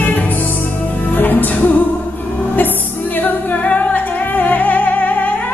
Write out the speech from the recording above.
Is and who this little girl is.